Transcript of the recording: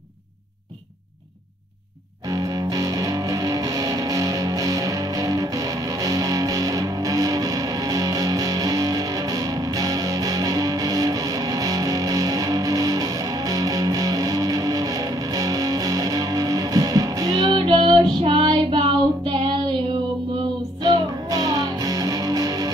You do shy about tell you move so right.